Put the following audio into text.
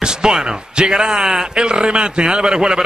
Bueno, llegará el remate. Álvarez vuelve.